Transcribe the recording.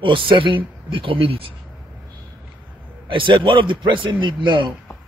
Or serving the community. I said one of the pressing need now.